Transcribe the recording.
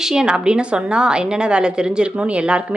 அப்படின்னு சொன்னால் என்னென்ன வேலை தெரிஞ்சிருக்கணும்னு எல்லாருக்குமே.